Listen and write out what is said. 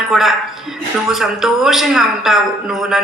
కూడా నువ్వు సంతోషంగా ఉంటావు. నువ్వు నన్ను.